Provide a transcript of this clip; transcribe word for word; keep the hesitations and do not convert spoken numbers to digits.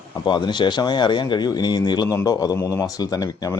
അപ്പോൾ അതിനുശേഷമേ അറിയാൻ കഴിയൂ ഇനി നീളുന്നുണ്ടോ അതോ മൂന്ന് മാസത്തിൽ തന്നെ വിജ്ഞാപനം.